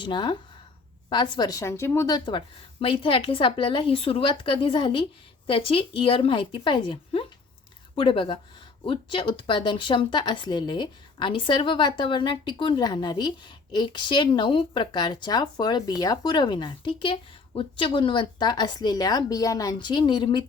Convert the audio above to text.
योजना 5 वर्षांची मुदतवाढ. मग इथे ॲटलिस्ट आपल्याला ही सुरुवात कधी झाली त्याची इयर माहिती पाहिजे. पुढे बघा, उच्च उत्पादन क्षमता असलेले आणि सर्व वातावरणात टिकून राहणारी 109 प्रकारच्या फळबिया पुरविणार. ठीक आहे. उच्च गुणवत्ता असलेल्या बियाणांची निर्मिती.